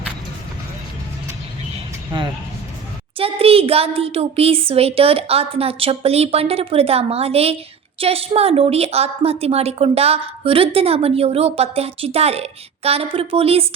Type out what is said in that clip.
ಹಾಂ. ಛತ್ರಿ, ಗಾಂಧಿ ಟೋಪಿ, ಸ್ವೆಟರ್, ಆತನ ಚಪ್ಪಲಿ, ಪಂಡರಪುರದ ಮಾಲೆ, ಚಶ್ಮಾ ನೋಡಿ ಆತ್ಮಹತ್ಯೆ ಮಾಡಿಕೊಂಡ ವೃದ್ಧನ ಮನೆಯವರು ಪತ್ತೆ ಹಚ್ಚಿದ್ದಾರೆ. ಖಾನಾಪುರ ಪೊಲೀಸ್.